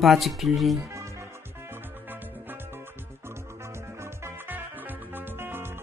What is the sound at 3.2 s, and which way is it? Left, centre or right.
Music, right.